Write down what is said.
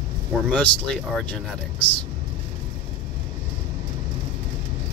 Were mostly our genetics.